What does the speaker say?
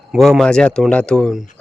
व माझ्या तोंडातून.